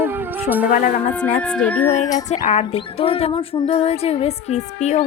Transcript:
সন্ধেবেলার আমার snacks ready হয়ে গেছে। আর দেখতেও যেমন সুন্দর হয়েছে, বেশ ক্রিস্পিও।